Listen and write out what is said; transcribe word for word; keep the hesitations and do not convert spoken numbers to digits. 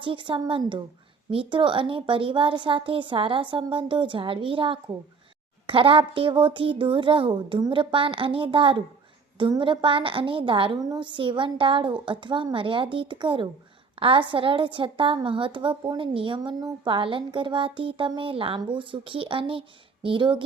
સંબંધો. મિત્રો અને પરિવાર સાથે સારા સંબંધો જાળવી રાખો. ખરાબ ટેવોથી દૂર રહો. ધૂમ્રપાન અને દારૂ. ધૂમ્રપાન અને દારૂનું સેવન ટાળો અથવા મર્યાદિત કરો. આ સરળ છતાં મહત્વપૂર્ણ નિયમોનું પાલન કરવાથી તમે લાંબુ, સુખી અને નિરોગી.